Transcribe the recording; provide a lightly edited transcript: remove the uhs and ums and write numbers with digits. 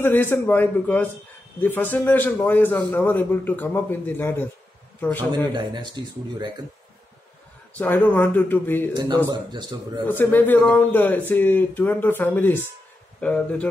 The reason why, because the first generation lawyers are never able to come up in the ladder. How many dynasties would you reckon? So I don't want it to be a number, just a say maybe around say 200 families. Little.